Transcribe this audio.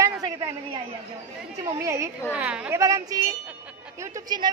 सगळी फॅमिली आई आहे, तुमची मम्मी आई. हे बघा आमची युट्यूबची नवीन.